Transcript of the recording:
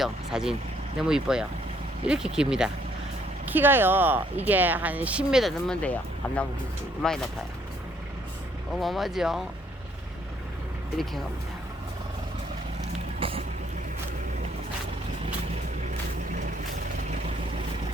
사진 너무 이뻐요. 이렇게 깁니다. 키가요, 이게 한 10m 넘는데요. 감나무 많이 높아요. 어마어마하죠? 이렇게 갑니다.